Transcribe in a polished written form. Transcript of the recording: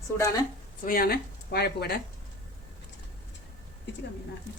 சூடான சுவையான வாழைப்பூ வடை.